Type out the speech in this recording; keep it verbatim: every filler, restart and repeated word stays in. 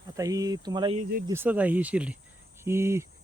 आता ही तुम्हाला ही जी दिसत आहे ही शिर्डी ही.